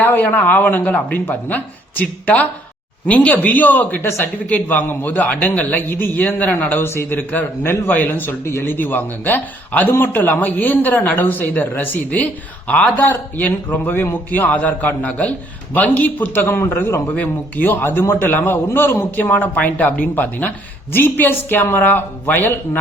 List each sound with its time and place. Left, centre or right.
0.0 s a sound: left
0.3 s speech: left
6.8 s a man's voice: left
7.2 s a man's voice: left